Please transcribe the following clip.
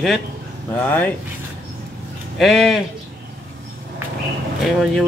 Hết. Đấy. E bao nhiêu?